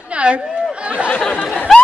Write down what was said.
No.